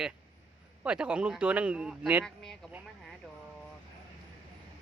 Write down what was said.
โอ้ย แต่ของลุงตู่นั่งเน็ต ตาฮักแม่ก็บ่มาหาดอก